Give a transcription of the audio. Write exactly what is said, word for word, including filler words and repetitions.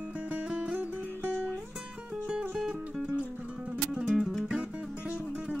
Now the twenty-three-year-old's oh two, another curveball. He's off the